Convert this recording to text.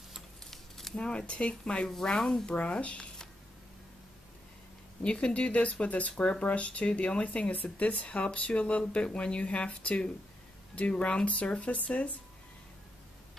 Now I take my round brush. You can do this with a square brush too. The only thing is that this helps you a little bit when you have to do round surfaces.